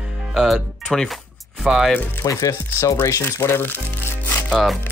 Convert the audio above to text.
25th celebrations, whatever.